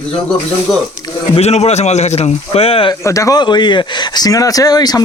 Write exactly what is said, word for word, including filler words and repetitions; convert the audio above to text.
বিজন উপর আছে, মাল দেখাচ্ছে তখন। ওই দেখো, ওই সিঙ্গারা আছে ওই সামনে।